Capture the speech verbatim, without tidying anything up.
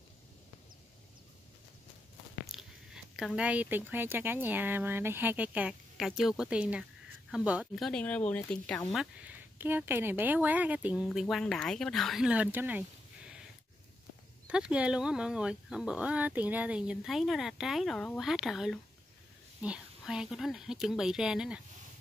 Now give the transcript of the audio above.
Còn đây Tiền khoe cho cả nhà mà đây hai cây cà cà chua của Tiền nè. Hôm bữa Tiền có đem ra vườn này Tiền trồng á, cái cây này bé quá, cái Tiền Tiền quăng đại cái bắt đầu nó lên chỗ này. Thích ghê luôn á mọi người. Hôm bữa Tiền ra Tiền nhìn thấy nó ra trái rồi, nó quá trời luôn. Nè, hoa của nó nè, nó chuẩn bị ra nữa nè.